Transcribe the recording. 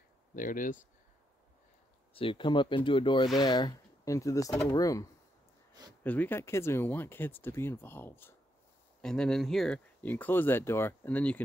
There it is. So you come up into a door there, into this little room. Because we got kids and we want kids to be involved. And then in here, you can close that door, and then you can